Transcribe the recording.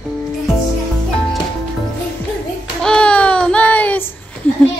Oh, nice.